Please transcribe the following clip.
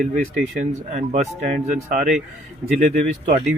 Railway stations and bus stands and سارے ضلعے دے وچ تہاڈی۔